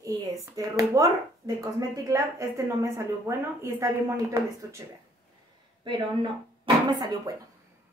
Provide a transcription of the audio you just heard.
Y este rubor de Cosmetic Lab, este no me salió bueno y está bien bonito el estuche, vean. Pero no, no me salió bueno.